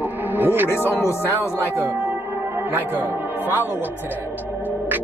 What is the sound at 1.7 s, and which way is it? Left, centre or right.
Music, right.